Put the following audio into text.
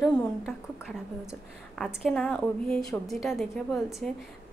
মনটা খুব খারাপ হয়ে গেছে। আজকে না অভি এই সবজিটা দেখে বলছে,